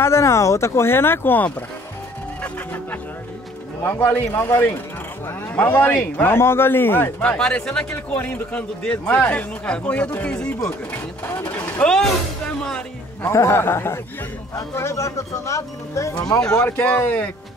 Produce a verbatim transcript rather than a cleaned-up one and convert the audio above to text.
Nada não, outra correia nós compra. Mais um golinho, mais um golinho. Mais um golinho, vai. Mais um golinho. Mais, mais. Tá parecendo aquele corinho do canto do dedo. Mais. Que nunca, a correia do que isso aí, Boca? Ô, Zé Maria. Mais um gole. A correia do ar-condicionado que não tem? Mais um gole que é...